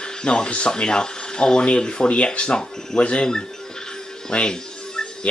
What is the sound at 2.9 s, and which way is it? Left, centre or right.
Speech, left.